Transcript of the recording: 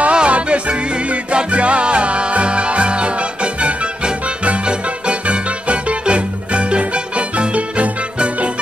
Στην καρδιά.